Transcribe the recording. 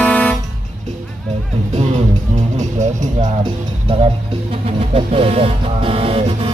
ในสิ่งที่ดีที่สวยที่งามนะครับมีก็เฟ่ก็พาย